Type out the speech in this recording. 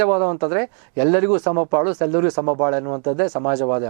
ಸಮಾಜವಾದ ಅಂತಂದರೆ ಎಲ್ಲರಿಗೂ ಸಮಪಾಳು, ಎಲ್ಲರಿಗೂ ಸಮಬಾಳು ಅನ್ನುವಂಥದ್ದೇ ಸಮಾಜವಾದ.